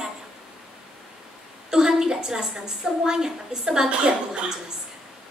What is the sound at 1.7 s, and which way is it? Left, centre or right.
A woman's voice, centre.